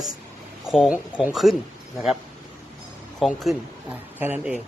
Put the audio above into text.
โค้งโค้งขึ้นนะครับ โค้งขึ้นแค่นั้นเอง